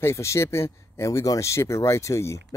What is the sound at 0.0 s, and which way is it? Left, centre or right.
Speech, left.